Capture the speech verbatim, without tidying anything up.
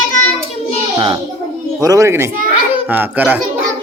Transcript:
हां, बरोबर आहे की नाही? हां, करा.